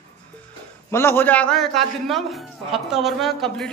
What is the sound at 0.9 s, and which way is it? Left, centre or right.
A man's voice, centre.